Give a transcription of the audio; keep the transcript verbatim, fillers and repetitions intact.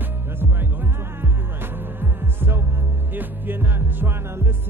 That's right. Only trying to make it right. Come on. So if you're not trying to listen.